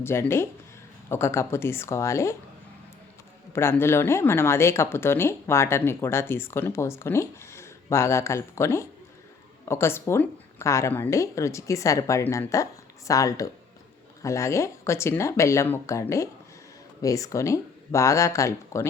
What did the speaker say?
అండి ఒక కప్పు తీసుకోవాలి. ఇప్పుడు అందులోనే మనం అదే కప్పుతోని వాటర్ని కూడా తీసుకొని పోసుకొని బాగా కలుపుకొని ఒక స్పూన్ కారం అండి, రుచికి సరిపడినంత సాల్ట్, అలాగే ఒక చిన్న బెల్లం ముక్క అండి వేసుకొని బాగా కలుపుకొని.